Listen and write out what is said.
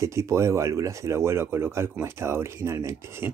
Este tipo de válvula se la vuelvo a colocar como estaba originalmente, ¿sí?